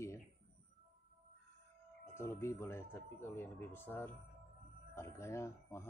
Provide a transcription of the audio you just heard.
Ya, atau lebih boleh, tapi kalau yang lebih besar harganya mahal.